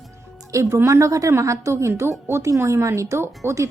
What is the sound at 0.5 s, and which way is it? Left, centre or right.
A woman's voice, right.